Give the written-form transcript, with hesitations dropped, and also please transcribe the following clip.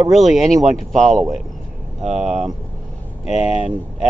Really, anyone can follow it. And